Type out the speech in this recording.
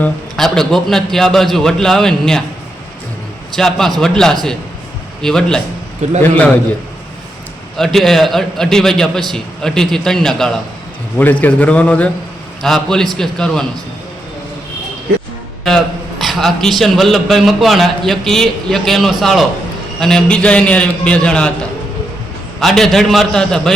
આપણે ગોપનાથથી આ બાજુ વડલા આવે ને ત્યાં 4-5 વડલા છે, એ વડલા. કેટલા વાગ્યે? 2:30 વાગ્યા પછી, 2:30થી 3ના ગાળામાં. પોલીસ કેસ કરવાનો છે? હા, પોલીસ કેસ કરવાનો છે. આ કિશન વલ્લભભાઈ મકવાણા એક ઈ, એક એનો સાળો અને બીજા એની હારે એક બે જણા હતા. આડે ધડ મારતા હતા.